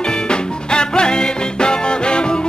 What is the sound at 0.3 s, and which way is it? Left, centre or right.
Music, left.